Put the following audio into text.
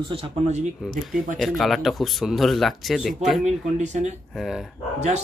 256 GB, দেখতেই পাচ্ছেন। এর কালারটা খুব সুন্দর লাগছে দেখতে। সুপার মিন্ট কন্ডিশনে। জাস্ট।